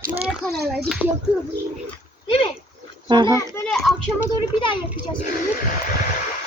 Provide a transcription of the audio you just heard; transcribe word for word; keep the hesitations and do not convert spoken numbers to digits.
Yakmaya karar verdik. Yakıyoruz. Değil mi? Sonra böyle akşama doğru bir daha yakacağız kömür.